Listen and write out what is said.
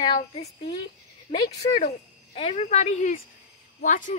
Now, this bee, make sure to everybody who's watching.